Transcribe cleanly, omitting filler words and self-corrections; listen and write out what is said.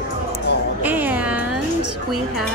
And we have